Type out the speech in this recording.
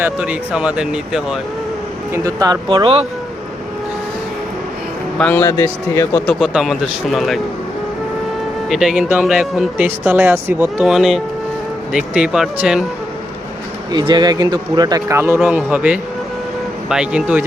এত রিস্ক আমাদের নিতে হয়, কিন্তু তারপরও বাংলাদেশ থেকে কত কত আমাদের শোনা লাগে। এটা কিন্তু আমরা এখন 23 তলায় আছি বর্তমানে, দেখতেই পারছেন। এই জায়গায় কিন্তু পুরোটা কালো রং হবে ভাই, কিন্তু ওই।